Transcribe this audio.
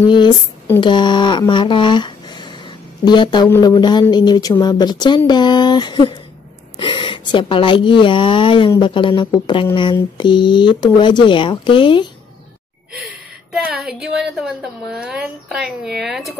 Nangis, nggak marah. Dia tahu mudah-mudahan ini cuma bercanda. Siapa lagi ya yang bakalan aku prank nanti? Tunggu aja ya, oke? Nah, gimana teman-teman pranknya? Cukup.